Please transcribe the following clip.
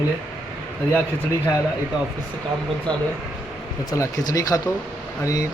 तर या खिचडी खायला इथं ऑफिसचं काम पण चालू आहे. तर चला, खिचडी खातो आणि.